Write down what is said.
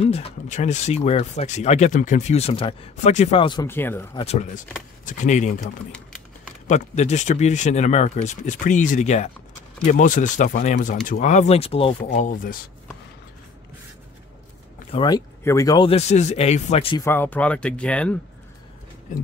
I'm trying to see where Flexi... I get them confused sometimes. FlexiFile is from Canada. That's what it is. It's a Canadian company. But the distribution in America is pretty easy to get. You get most of this stuff on Amazon, too. I'll have links below for all of this. All right, here we go. This is a FlexiFile product again. And